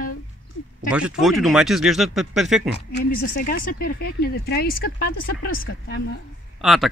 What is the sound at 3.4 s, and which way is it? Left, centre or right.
Speech, left.